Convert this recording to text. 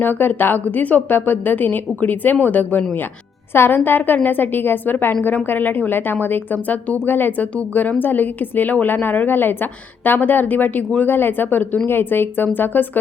न करता अगदी सोप्या पद्धतीने उकडीचे मोदक बनवूया. सारण तयार करण्यासाठी गॅसवर पॅन गरम करायला ठेवला आहे. त्यामध्ये एक चमचा तूप घालायचं. तूप गरम झालं की किसलेला ओला नारळ घालायचा. त्यामध्ये अर्धी वाटी गूळ घालायचा, परतून घ्यायचं. एक चमचा खसखस.